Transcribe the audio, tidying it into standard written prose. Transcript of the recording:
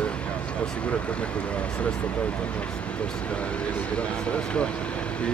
Osigurati od nekoga sredstva, da li donatorska ili grant sredstva. I